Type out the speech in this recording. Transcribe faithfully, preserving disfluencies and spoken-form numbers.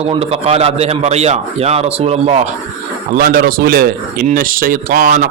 കൊണ്ട് ഫഖാല, അദ്ദേഹം പറയാ, യാ റസൂലല്ലാഹ്, അള്ളാന്റെ റസൂലെ, ഇന്ന ശൈത്താന.